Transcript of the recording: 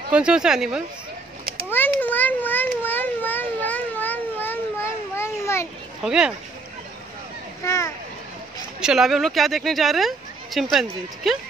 कौन से animals? 1 1 1 1 1 1 1 1 1 1 1। हो गया? हाँ। चलो अभी हम लोग क्या देखने जा रहे हैं? चिंपैंजी, ठीक है?